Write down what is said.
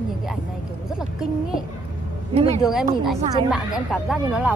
Nhìn cái ảnh này kiểu rất là kinh ấy. Nhưng bình thường em nhìn ảnh ở trên mạng thì em cảm giác như nó là.